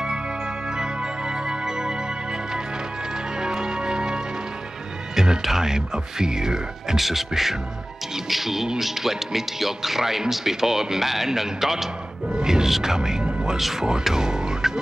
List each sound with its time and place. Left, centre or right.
1.5 s music: centre
3.3 s music: centre
5.4 s speech: centre
7.0 s speech: centre
12.3 s music: centre
12.6 s speech: centre